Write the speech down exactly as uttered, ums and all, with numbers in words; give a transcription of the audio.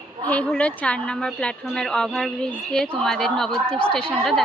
এই হলো চার নম্বর প্ল্যাটফর্মের ওভারব্রিজ দিয়ে তোমাদের নবদ্বীপ স্টেশনটা।